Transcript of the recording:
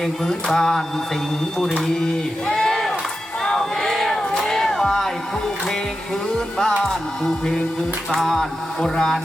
งพื้นบ้านสิงห์บุรี ไหว้ครูเพลงพื้นบ้านครูเพลงพื้นบ้านโบราณ